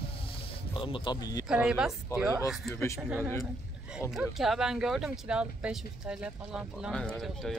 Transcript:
Adam da tabii Parayı bas diyor. Parayı bas diyor, 5000 lira diyor. Tamam diyor. Yok ya, ben gördüm kiralık 500 TL falan filan. Aynen öyle bir şey.